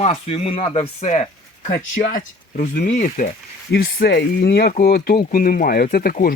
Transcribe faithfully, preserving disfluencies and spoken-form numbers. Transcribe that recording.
Масу йому треба все качати, розумієте? І все, і ніякого толку немає. Оце також.